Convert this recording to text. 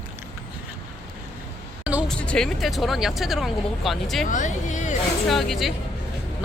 너 혹시 제일 밑에 저런 야채 들어간 거 먹을 거 아니지? 아니지. 최악이지?